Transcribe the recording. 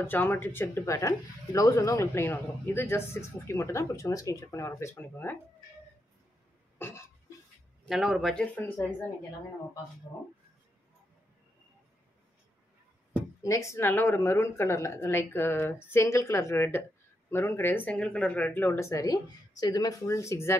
Geometric checked pattern. Blouse வந்து உங்களுக்கு plain வந்துடும். இது ஜஸ்ட் 650 மட்டும் தான். பிடிச்சவங்க ஸ்க்ரீன்ஷாட் பண்ணி ஆர்டர் ப்ளேஸ் பண்ணிக்கோங்க. நல்லா ஒரு பட்ஜெட் ஃப்ரெண்ட்லி சாரீஸ் தான் இன்றைக்கி எல்லாமே நம்ம பார்க்க போகிறோம். நெக்ஸ்ட் நல்ல ஒரு மெரூன் கலரில், லைக் செங்கல் colour red, maroon கிடையாது, செங்கல் கலர் ரெட்டில் உள்ள சாரீ. ஸோ இதுவுமே ஃபுல் சிக்ஸாக்.